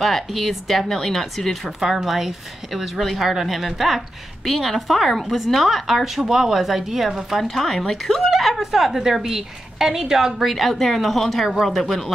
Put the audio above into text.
But he's definitely not suited for farm life. It was really hard on him. In fact, being on a farm was not our Chihuahua's idea of a fun time. Like, who would have ever thought that there'd be any dog breed out there in the whole entire world that wouldn't